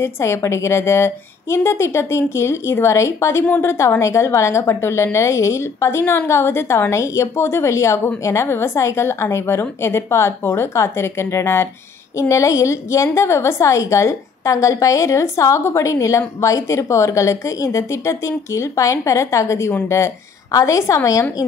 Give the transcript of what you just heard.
செய்யப்படுகிறது. இந்த திட்டத்தின் கீழ் இதுவரை 13 தவணைகள் வழங்கப்பட்டுள்ள நிலையில் 14வது தவணை எப்போது வெளியாகும் என விவசாயிகள் அனைவரும் எதிர்பார்ப்போடு காத்திருக்கின்றனர். இந்நிலையில் எந்த விவசாயிகள் தங்கள் பெயரில் சாகுபடி நிலம் வைத்திருப்பவர்களுக்கு இந்த திட்டத்தின் கீழ் பயன்பெற தகுதி உண்டு. அதே சமயம்.